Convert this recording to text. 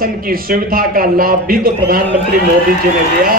की सुविधा का लाभ भी तो प्रधानमंत्री मोदी जी ने दिया।